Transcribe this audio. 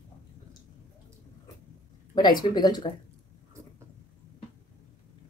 But ice cream पिघल चुका है।